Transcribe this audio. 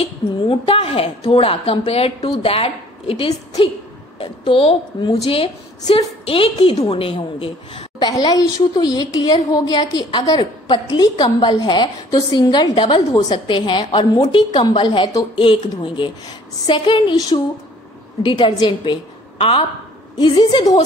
एक मोटा है थोड़ा compare to that it is thick, तो मुझे सिर्फ एक ही धोने होंगे। पहला इशू तो ये क्लियर हो गया कि अगर पतली कंबल है तो सिंगल डबल धो सकते हैं और मोटी कंबल है तो एक धोएंगे। Second issue detergent पे आप इजी से धो।